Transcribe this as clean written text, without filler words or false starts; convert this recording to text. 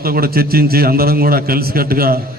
కూడా చర్చించి అందరం కూడా కలిసికట్టుగా.